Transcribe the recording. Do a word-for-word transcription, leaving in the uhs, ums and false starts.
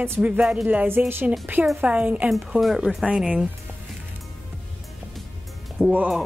Revitalization, purifying, and pore refining. Whoa.